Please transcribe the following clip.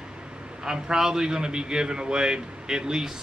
I'm probably going to be giving away at least